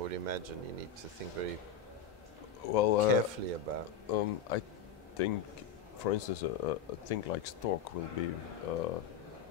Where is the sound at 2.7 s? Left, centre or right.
Left.